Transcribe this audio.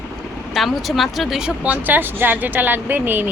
দাম হচ্ছে মাত্র 250। যার যেটা লাগবে নিয়ে।